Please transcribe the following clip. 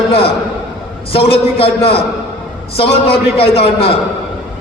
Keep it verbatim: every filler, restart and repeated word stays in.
काढणार, सवलती काढणार, समान नागरी कायदा आणणार.